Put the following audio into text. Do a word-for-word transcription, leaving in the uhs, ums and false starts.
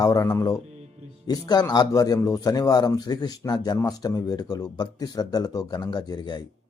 ఆవరణంలో ఇస్కాన్ ఆధ్వర్యంలో శనివారం శ్రీకృష్ణ జన్మాష్టమి వేడుకలు భక్తి శ్రద్ధలతో ఘనంగా జరిగాయి.